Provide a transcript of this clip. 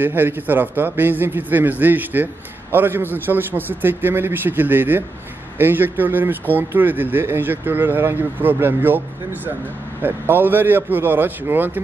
Her iki tarafta. Benzin filtremiz değişti. Aracımızın çalışması teklemeli bir şekildeydi. Enjektörlerimiz kontrol edildi. Enjektörlerde herhangi bir problem yok. Temizlendi. Evet, alver yapıyordu araç. Rolanti.